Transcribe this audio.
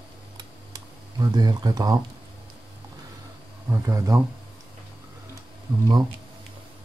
هذه القطعة هكذا، ثم.